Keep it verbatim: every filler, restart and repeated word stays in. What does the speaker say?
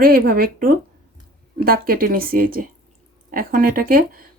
এভাবে একটু দাগ কেটে নিছি, এই যে। এখন এটাকে